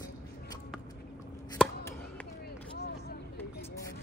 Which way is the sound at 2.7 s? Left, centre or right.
Left.